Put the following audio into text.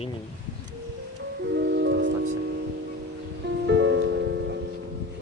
Расслабься.